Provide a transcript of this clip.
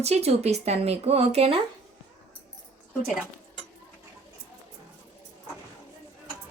చూపిస్తాను మీకు, ఓకేనా? చూసేద్దాం.